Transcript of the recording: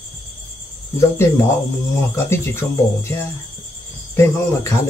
Giống tên mỏ mua có tí chỉ trong bộ thế bên không mà khá.